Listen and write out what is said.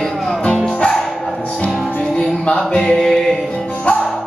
I've been sleeping in my bed.